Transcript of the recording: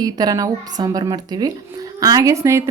ಈ ಥರ ನಾವು ಉಪ್ಪು ಸಾಂಬಾರು ಮಾಡ್ತೀವಿ. ಹಾಗೆ ಸ್ನೇಹಿತರೆ.